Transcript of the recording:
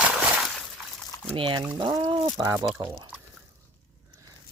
แม่นบ่ปลาบ่เขา